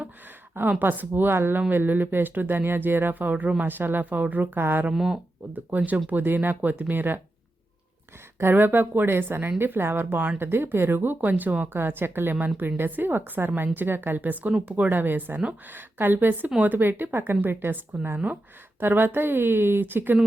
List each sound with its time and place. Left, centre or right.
0.8 s speech: right
4.9 s speech: centre
5.5 s speech: right
8.4 s speech: right